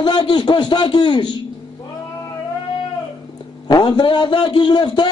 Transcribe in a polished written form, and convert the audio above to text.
Ανδρεαδάκης Κωστάκης. Ανδρεαδάκης Λευτέρης.